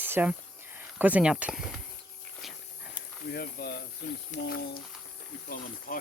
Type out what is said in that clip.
Козенят. We have some small, we call them.